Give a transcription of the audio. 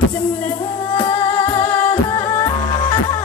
จังเลย